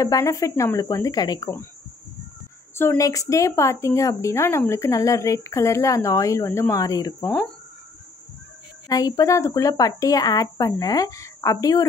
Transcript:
Benefit நம்மளுக்கு வந்து கிடைக்கும். So next day பார்த்திங்க அப்படின்னா நம்மளுக்கு நல்லா ரெட் கலரில் அந்த ஆயில் வந்து மாறி இருக்கும். நான் இப்போ தான் அதுக்குள்ளே பட்டையை ஆட் பண்ணேன். அப்படியே ஒரு